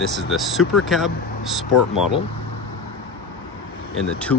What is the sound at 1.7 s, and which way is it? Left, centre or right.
Speech, left.